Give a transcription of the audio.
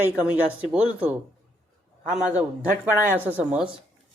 काही कमी जास्ती बोलतो, हा माझा उद्धटपणा आहे असं समज.